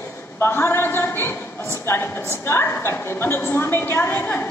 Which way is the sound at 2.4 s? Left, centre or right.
Left.